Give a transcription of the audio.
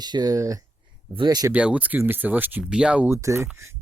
W Lesie Białuckim w miejscowości Białuty.